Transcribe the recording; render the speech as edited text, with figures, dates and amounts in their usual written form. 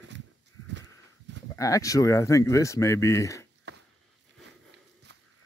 Actually, I think this may be.